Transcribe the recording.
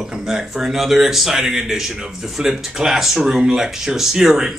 Welcome back for another exciting edition of the Flipped Classroom Lecture Series.